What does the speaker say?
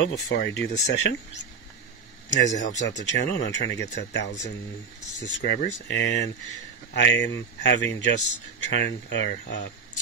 Before I do the session, as it helps out the channel, and I'm trying to get to 1,000 subscribers, and I'm having just trying or